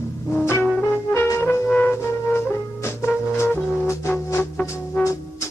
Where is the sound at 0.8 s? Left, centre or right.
Left.